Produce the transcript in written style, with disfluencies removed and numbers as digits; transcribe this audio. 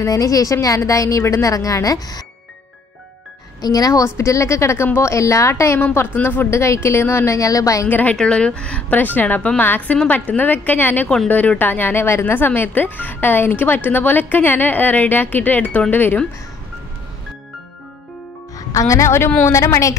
അതിന് ശേഷം ഞാനിതാ ഇനി ഇവിടെ നിന്ന് ഇറങ്ങുകയാണ്. ഇങ്ങനെ ഹോസ്പിറ്റലിലൊക്കെ കിടക്കുമ്പോൾ എല്ലാ ടൈമും പുറത്തുനിന്ന് ഫുഡ് കഴിക്കലെന്ന് പറഞ്ഞു കഴിഞ്ഞാൽ ഭയങ്കരമായിട്ടുള്ളൊരു പ്രശ്നമാണ്. അപ്പം മാക്സിമം പറ്റുന്നതൊക്കെ ഞാൻ കൊണ്ടുവരും കേട്ടോ. ഞാൻ വരുന്ന സമയത്ത് എനിക്ക് പറ്റുന്ന പോലെയൊക്കെ ഞാൻ റെഡിയാക്കിയിട്ട് എടുത്തുകൊണ്ട് വരും. അങ്ങനെ ഒരു 3:30 മണിയൊക്കെ.